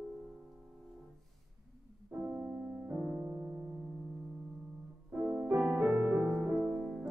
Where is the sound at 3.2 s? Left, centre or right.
Right.